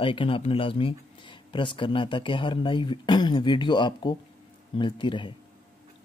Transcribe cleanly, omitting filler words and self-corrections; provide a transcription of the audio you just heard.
Icon आपने लाजमी press करना है ताकि हर नई वीडियो आपको मिलती रहे।